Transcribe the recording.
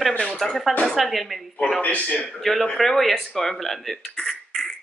Pregunto, ¿hace falta sal? Y él me dice, no. Por ti siempre. Yo lo pruebo y es como en plan de...